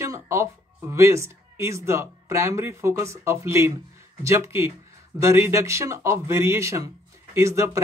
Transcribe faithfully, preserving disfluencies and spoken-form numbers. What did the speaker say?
Of waste is the primary focus of lean, जबकि the reduction of variation is the।